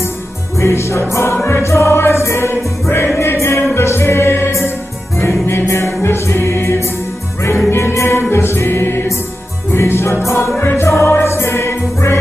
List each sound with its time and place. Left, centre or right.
0.6 s music: left